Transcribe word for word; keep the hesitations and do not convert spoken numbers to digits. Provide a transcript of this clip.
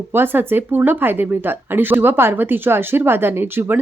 उपवासाचे पूर्ण फायदे मिळतात आणि शिवपार्वतीच्या आशीर्वादाने जीवन.